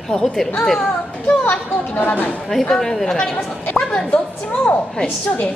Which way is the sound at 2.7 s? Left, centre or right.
Centre.